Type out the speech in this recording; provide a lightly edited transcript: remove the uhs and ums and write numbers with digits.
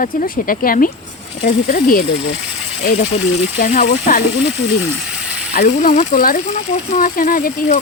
ছিল সেটাকে আমি এটার ভিতরে দিয়ে দেবো। এই দেখো দিয়ে দিচ্ছি। আমি অবশ্য আলুগুলো তুলিনি, আলুগুলো আমার তোলারই কোনো প্রশ্ন আসে না, যেটি হোক।